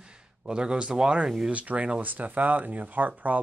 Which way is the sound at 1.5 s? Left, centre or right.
Right.